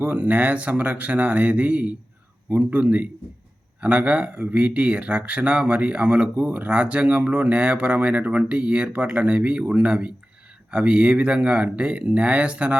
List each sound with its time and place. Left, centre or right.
0.0 s speech: right